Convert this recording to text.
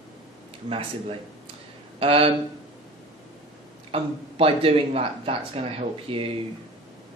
Massively. And by doing that, that's going to help you.